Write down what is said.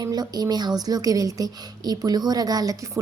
టైంలో ఈమె హౌస్లోకి వెళ్తే ఈ పులిహోరగాళ్ళకి.